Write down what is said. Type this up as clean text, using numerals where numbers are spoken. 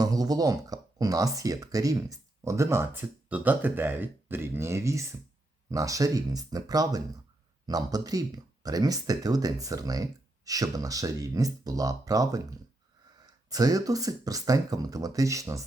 Головоломка. У нас є така рівність. 11 додати 9 дорівнює 8. Наша рівність неправильна. Нам потрібно перемістити один сірник, щоб наша рівність була правильною. Це є досить простенька математична